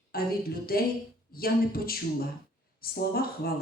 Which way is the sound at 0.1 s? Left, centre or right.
Left.